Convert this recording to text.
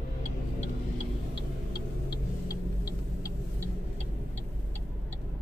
(no speech)